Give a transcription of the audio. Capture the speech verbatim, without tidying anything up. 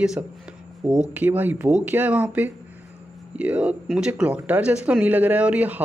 ये सब। ओके भाई वो क्या है वहाँ पे? ये मुझे क्लॉक टावर जैसा तो नहीं लग रहा है। और ये।